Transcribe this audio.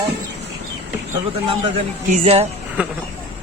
শরবতের নামটা জানি কি? কি যে।